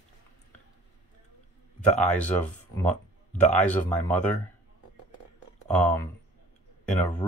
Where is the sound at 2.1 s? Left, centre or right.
Centre.